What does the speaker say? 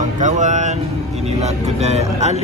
Kawan, inilah kedai Ali.